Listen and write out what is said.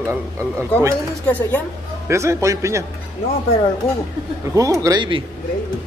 Al pollo. ¿Cómo dices que se llama? ¿Ese? Pollo en piña. No, pero el jugo. ¿El jugo? Gravy. Gravy.